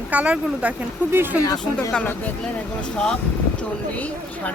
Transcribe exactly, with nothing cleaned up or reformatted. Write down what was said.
কালারগুলো দেখেন, খুবই সুন্দর সুন্দর কালার। দেখলেন, এগুলো সব চন্ডি।